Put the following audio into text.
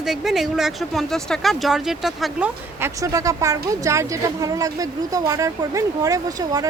দেখবেন এগুলো 150 টাকা, জর্জেটটা থাকলো 100 টাকা পার গজ। যার যেটা ভালো লাগবে দ্রুত অর্ডার করবেন, ঘরে বসে অর্ডার।